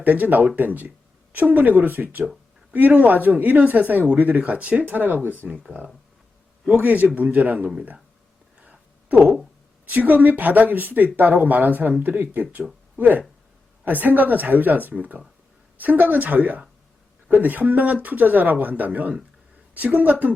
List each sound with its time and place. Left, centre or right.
0.0 s speech: right
6.7 s speech: right
8.6 s a sound: right
9.8 s speech: right